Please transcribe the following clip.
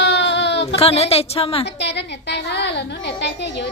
Kho nws tes tsho mas. Koj cai rau niam tais na, los hnub niam tais thiaj yuav